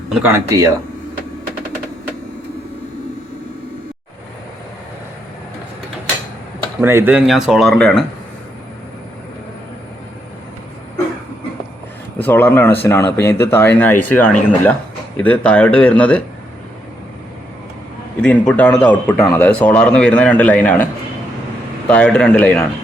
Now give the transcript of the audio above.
ഒന്ന് കണക്ട് ചെയ്യാം. പിന്നെ ഇത് ഞാൻ സോളാറിന്റെ ആണ്, ഇത് സോളാറിന്റെ കണക്ഷനാണ്. അപ്പോൾ ഞാൻ ഇത് താഴെ ഞാൻ അഴിച്ച് കാണിക്കുന്നില്ല. ഇത് താഴോട്ട് വരുന്നത് ഇത് ഇൻപുട്ടാണ്, ഇത് ഔട്ട്പുട്ടാണ്. അതായത് സോളാറിൽ നിന്ന് വരുന്ന രണ്ട് ലൈനാണ്, താഴോട്ട് രണ്ട് ലൈനാണ്.